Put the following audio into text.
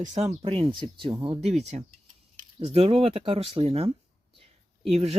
Сам принцип цього. От дивіться, здорова така рослина, і вже.